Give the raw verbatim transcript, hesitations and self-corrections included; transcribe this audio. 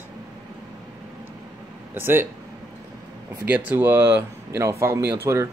That's it. Don't forget to, uh, you know, follow me on Twitter.